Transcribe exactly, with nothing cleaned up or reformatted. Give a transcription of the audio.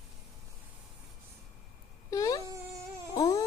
Hmm? Oh.